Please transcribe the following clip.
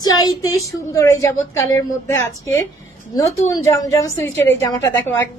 চাইতে সুন্দর এই যাবৎকালের মধ্যে আজকে নতুন জমজম সুইচের এই জামাটা দেখো।